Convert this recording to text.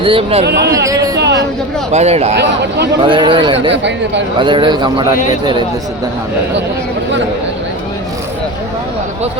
ఎంత చెప్పినారు? 17? 17,000 అండి. 17,000కి అమ్మడానికి అయితే రైతు సిద్ధంగా ఉన్నారు.